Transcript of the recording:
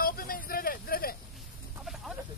オペ面ずれてずれて。